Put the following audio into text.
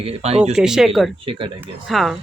पानी. Okay, shaker. Shaker type, yes.